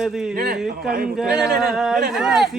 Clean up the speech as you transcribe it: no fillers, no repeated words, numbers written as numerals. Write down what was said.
கண்களால்.